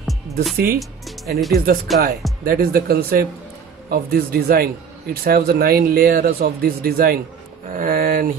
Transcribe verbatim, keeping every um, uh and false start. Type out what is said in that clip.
The sea and it is the sky. That is the concept of this design. It has the nine layers of this design. And.